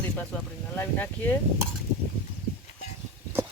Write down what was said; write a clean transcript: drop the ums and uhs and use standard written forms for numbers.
પાછું આપણે હલાવી નાખીએ.